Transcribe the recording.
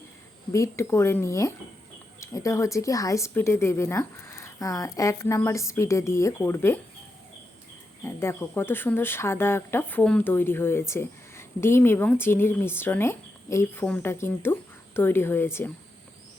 Bit করে নিয়ে, এটা হচ্ছে কি হাই স্পিডে দেবে না, 1 নাম্বার স্পিডে দিয়ে করবে। দেখো কত সুন্দর সাদা একটা ফোম তৈরি হয়েছে। ডিম এবং চিনির মিশ্রণে এই ফোমটা কিন্তু তৈরি হয়েছে।